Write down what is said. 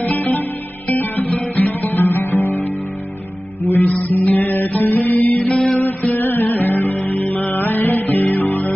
Wisna.